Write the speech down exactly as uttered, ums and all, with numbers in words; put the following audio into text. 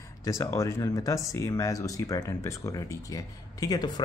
जैसा ओरिजिनल में था सेम एज उसी पैटर्न पे इसको रेडी किया है, ठीक है। तो।